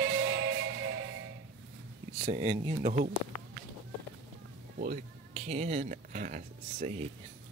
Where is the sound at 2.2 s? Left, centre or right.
Centre.